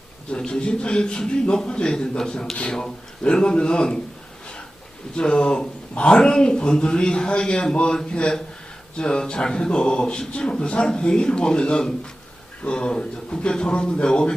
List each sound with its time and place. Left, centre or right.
0.3 s speech: left
5.1 s speech: left